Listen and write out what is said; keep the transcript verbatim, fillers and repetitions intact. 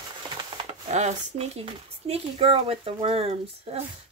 Uh, sneaky, sneaky girl with the worms. Ugh.